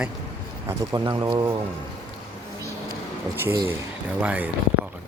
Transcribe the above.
ทุกคนนั่งลง โอเค เดี๋ยวไหว้หลวงพ่อกัน